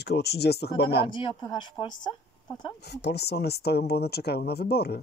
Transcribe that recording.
Około 30 chyba mam. A gdzie je opychasz w Polsce? Potem? W Polsce one stoją, bo one czekają na wybory.